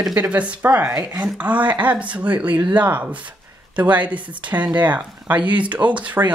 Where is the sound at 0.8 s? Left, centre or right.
Right.